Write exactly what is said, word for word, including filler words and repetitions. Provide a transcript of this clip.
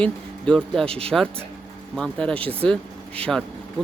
Dörtlü aşı şart, mantar aşısı şart.